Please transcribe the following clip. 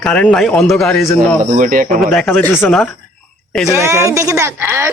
Current নাই, অন্ধকার, এই জন্য দেখা যাইতেছে না। এই যে দেখেন। দেখি দেখ।